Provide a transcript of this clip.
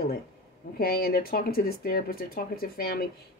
it. Okay, and they're talking to this therapist, they're talking to family.